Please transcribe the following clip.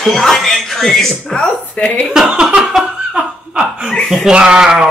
Boring and crazy. I'll say. Wow.